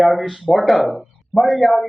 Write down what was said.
Bottle મળી આવી.